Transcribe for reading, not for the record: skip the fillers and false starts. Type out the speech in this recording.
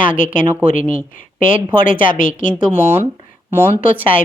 আগে কেন করিনি। পেট ভরে যাবে, কিন্তু মন তো চাইবে।